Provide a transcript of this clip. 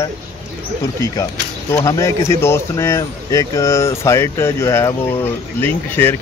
तुर्की का। तो हमें किसी दोस्त ने एक साइट जो है वो लिंक शेयर।